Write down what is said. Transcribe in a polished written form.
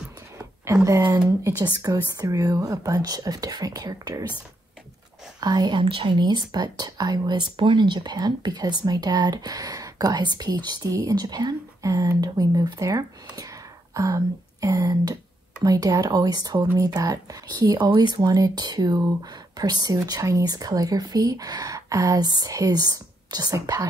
And then it just goes through a bunch of different characters. I am Chinese, but I was born in Japan because my dad got his PhD in Japan and we moved there. And my dad always told me that he always wanted to pursue Chinese calligraphy as his just like passion.